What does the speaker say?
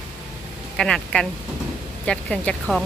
ກະນັດກັນຈັດເຄື່ອງຈັດຂອງ